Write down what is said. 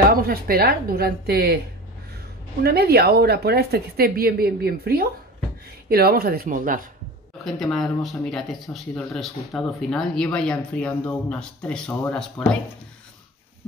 Vamos a esperar durante una media hora por este que esté bien, bien, bien frío y lo vamos a desmoldar. Gente más hermosa, mirad, esto ha sido el resultado final. Lleva ya enfriando unas 3 horas por ahí.